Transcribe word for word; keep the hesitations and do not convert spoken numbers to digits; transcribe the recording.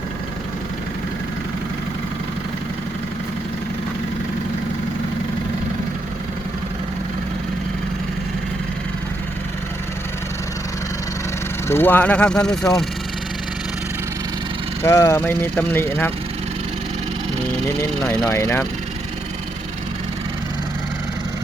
ดูเอานะครับท่านผู้ชม ก็ไม่มีตำหนินะครับ มีนิดๆหน่อยๆนะครับ